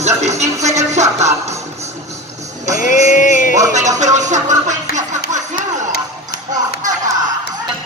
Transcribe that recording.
The 15-second shot clock. Ortega pero shot for the paint. Yes, for zero. Ortega.